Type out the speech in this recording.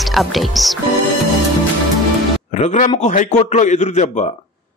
Updates. రఘురామకు హైకోర్టులో ఎదురుదెబ్బ.